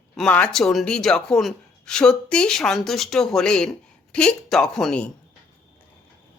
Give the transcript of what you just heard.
মা চণ্ডী যখন সত্যিই সন্তুষ্ট হলেন, ঠিক তখনই।